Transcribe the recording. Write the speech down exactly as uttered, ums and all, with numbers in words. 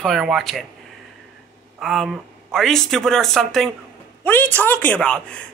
Player and watch it. Um, are you stupid or something? What are you talking about?